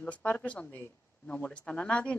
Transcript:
Los parques donde no molestan a nadie.